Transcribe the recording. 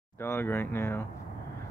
Dog right now.